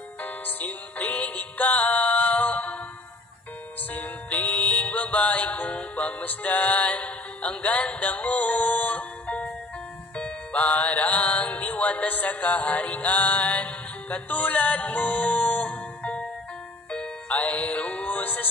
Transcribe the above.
Simpleng ikaw, simpleng babae kong pagmasdan, ang ganda mo, parang diwata sa kaharian, katulad mo ay rosas.